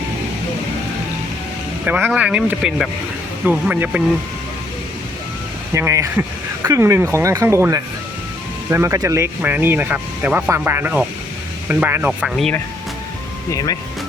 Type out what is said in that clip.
แต่ว่าข้างล่างนี่มันจะเป็นแบบดูมันจะเป็น ยังไง ครึ่งหนึ่งของข้างบนน่ะ แล้วมันก็จะเล็กมานี่นะครับ แต่ว่าความบานมันออก มันบานออกฝั่งนี้นะ นี่เห็นไหม